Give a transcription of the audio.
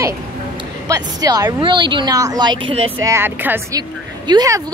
But still, I really do not like this ad because you have